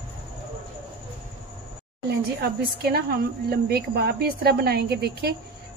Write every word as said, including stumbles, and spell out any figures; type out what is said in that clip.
लें जी, अब इसके ना हम लंबे कबाब भी इस तरह बनाएंगे। देखें।